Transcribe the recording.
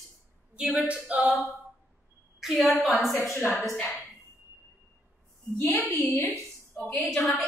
Give it a clear conceptual understanding. ये periods, okay, जहां पे